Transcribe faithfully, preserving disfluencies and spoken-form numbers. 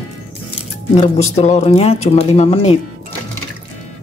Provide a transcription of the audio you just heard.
Ngerebus telurnya cuma lima menit.